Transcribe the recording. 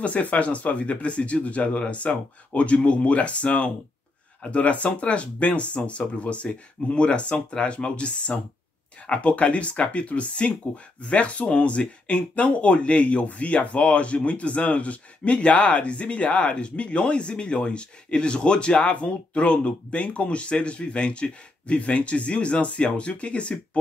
Você faz na sua vida é precedido de adoração ou de murmuração? Adoração traz bênção sobre você, murmuração traz maldição. Apocalipse capítulo 5, verso 11. Então olhei e ouvi a voz de muitos anjos, milhares e milhares, milhões e milhões. Eles rodeavam o trono, bem como os seres viventes e os anciãos. E o que esse